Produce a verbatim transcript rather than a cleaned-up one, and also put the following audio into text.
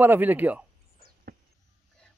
Maravilha aqui, ó.